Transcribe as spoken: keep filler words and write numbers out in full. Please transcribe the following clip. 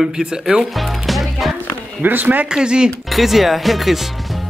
Min pizza. Øv. Jeg vil gerne smage. Vil du smage, Chrissy? Chrissy er her, Chris.